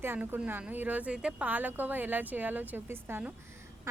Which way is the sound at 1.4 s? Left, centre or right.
Right.